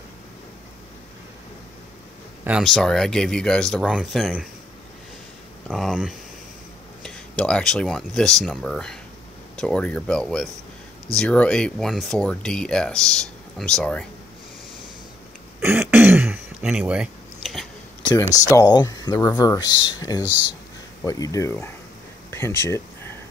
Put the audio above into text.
And I'm sorry, I gave you guys the wrong thing. You'll actually want this number to order your belt with. 0814DS. I'm sorry. Anyway, to install, the reverse is what you do. Pinch it.